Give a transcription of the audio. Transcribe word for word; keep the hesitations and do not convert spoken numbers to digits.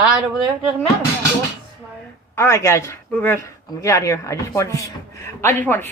Over there, it doesn't matter. All right, guys, Boo Bears, I'm gonna get out of here. I just want to, I just want to.